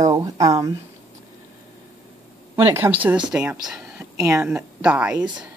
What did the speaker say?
When it comes to the stamps and dies.